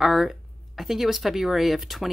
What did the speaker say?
I think it was February of